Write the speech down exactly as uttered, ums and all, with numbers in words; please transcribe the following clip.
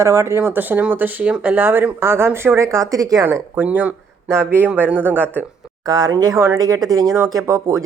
തറവാട്ടിലെ മുത്തശ്ശനും മുത്തശ്ശിയും എല്ലാവരും ആകാംക്ഷയോടെ കാത്തിരിക്കുകയാണ് കുഞ്ഞും നവ്യയും വരുന്നതും കാത്ത്. കാറിന്റെ ഹോണടി കേട്ട് തിരിഞ്ഞു നോക്കിയപ്പോൾ പൂജ.